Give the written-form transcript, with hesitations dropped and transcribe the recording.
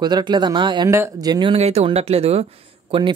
కుదరట్లేదన్న. And జెన్యూన్గా అయితే ఉండట్లేదు. కొన్ని.